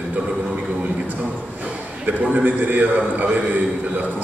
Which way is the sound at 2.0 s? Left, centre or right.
Right.